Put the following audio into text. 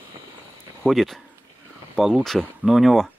Ходит получше, но у него